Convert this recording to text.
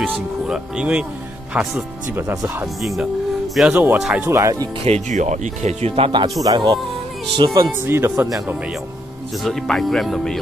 最辛苦了，因为它是基本上是很硬的。比方说，我采出来1 kg 哦，1 kg，它打出来哦，1/10的分量都没有，就是100 gram 都没有。